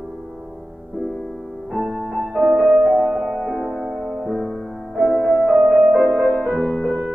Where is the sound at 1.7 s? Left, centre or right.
Centre.